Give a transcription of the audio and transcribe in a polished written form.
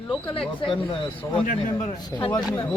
Local exact. 100 member.